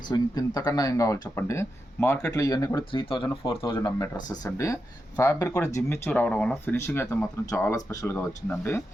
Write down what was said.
So ఇంతకన్నా ఏం కావాలి చెప్పండి. మార్కెట్లో ఇవన్నీ కూడా 3000 4000 అమ్మే డ్రెస్సెస్ అండి. ఫ్యాబ్రిక్ కూడా జిమ్మిచ్చు రావడం వల్ల ఫినిషింగ్ అయితే మాత్రం చాలా స్పెషల్గా వచ్చిందండి.